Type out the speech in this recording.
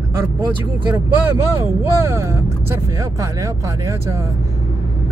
ربما تيقول لك ربما هو اثر فيها، بقى عليها.